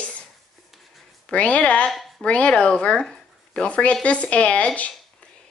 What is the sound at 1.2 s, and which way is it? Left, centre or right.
A woman's voice, left.